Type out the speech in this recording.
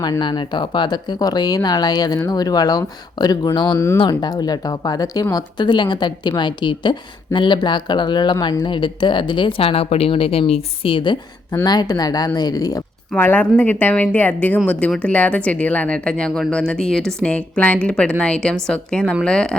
മണ്ണാണ് കേട്ടോ. അപ്പോൾ അതൊക്കെ കുറേ നാളായി അതിനൊന്നും ഒരു വളവും ഒരു ഗുണവും ഒന്നും ഉണ്ടാവില്ല കേട്ടോ. അപ്പോൾ അതൊക്കെ മൊത്തത്തിലങ്ങ് തട്ടി മാറ്റിയിട്ട് നല്ല ബ്ലാക്ക് കളറിലുള്ള മണ്ണ് എടുത്ത് അതിൽ ചാണകപ്പൊടിയും കൂടിയൊക്കെ മിക്സ് ചെയ്ത് നന്നായിട്ട് നടാമെന്ന് കരുതി. വളർന്ന് കിട്ടാൻ വേണ്ടി അധികം ബുദ്ധിമുട്ടില്ലാത്ത ചെടികളാണ് കേട്ടോ ഞാൻ കൊണ്ടുവന്നത്. ഈ ഒരു സ്നേക്ക് പ്ലാന്റിൽ പെടുന്ന ഐറ്റംസൊക്കെ നമ്മൾ